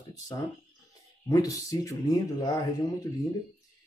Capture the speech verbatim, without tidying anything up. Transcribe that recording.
Espírito Santo. Muito sítio lindo lá, região muito linda.